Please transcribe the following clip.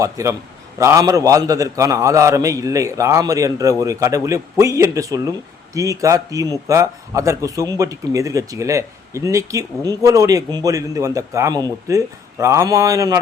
பாத்திரம். ராமர் வாழ்ந்ததற்கான ஆதாரமே இல்லை. ராமர் என்ற ஒரு கடவுளே பொய் என்று சொல்லும் திக, திமுக, அதற்கு சொம்படிக்கும் எதிர்கட்சிகளே, இன்னைக்கு உங்களுடைய கும்பலிலிருந்து வந்த காமமுத்து ராமாயணம்.